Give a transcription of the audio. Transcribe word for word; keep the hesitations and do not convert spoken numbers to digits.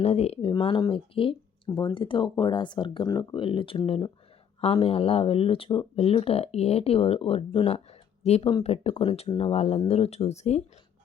విమానము ఎక్కి బొంతితో కూడ స్వర్గమునకు వెళ్ళుచుండెను. ఆమె అలా వెళ్ళుట ఏటి ఒడ్డున దీపము పెట్టుకొనుచున్న వాళ్ళందరూ చూసి.